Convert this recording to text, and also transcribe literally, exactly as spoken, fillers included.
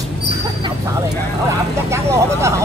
Không sợ liền, bảo đảm chắc chắn luôn, không có cơ hội.